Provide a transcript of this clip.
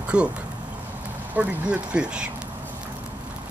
Cook. Pretty good fish.